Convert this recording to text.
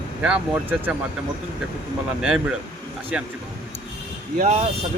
ह्या मोर्चाच्या माध्यमातून त्या कुटुंबाला न्याय मिळेल अशी आमची भावना आहे. या सगळ्या.